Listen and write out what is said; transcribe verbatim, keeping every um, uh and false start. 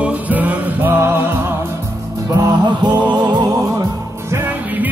Moeten gaan. Waarvoor zijn we hier?